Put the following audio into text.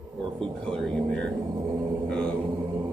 or food coloring in there.